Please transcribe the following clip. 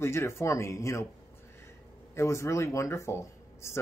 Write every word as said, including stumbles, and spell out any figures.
Did it for me, you know. It was really wonderful. So.